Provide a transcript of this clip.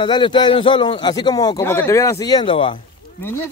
Dale ustedes de un solo, así como que te vieran siguiendo, va.